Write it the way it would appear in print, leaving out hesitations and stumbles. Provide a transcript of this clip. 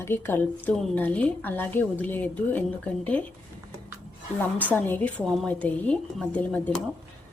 అలాగే కలుపుతూ ఉండాలి, అలాగే వదిలేయద్దు, ఎందుకంటే లంప్స్ అనేవి ఫామ్ అవుతాయి మధ్యలో మధ్యలో.